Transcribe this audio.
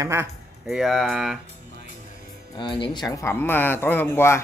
Em ha. Thì những sản phẩm tối hôm qua.